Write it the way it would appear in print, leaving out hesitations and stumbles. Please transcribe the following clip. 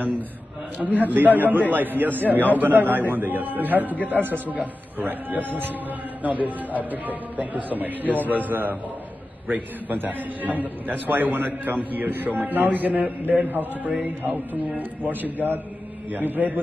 And we have to die one living a good day. Life. Yes, we all Yeah, have gonna die one day. Yes, that's true. We have To get answers for God. Correct. Yes. No, this I appreciate it. Thank you so much. This was great, fantastic. That's why I want to come here, show my kids. Now you're gonna learn how to pray, how to worship God. We prayed with.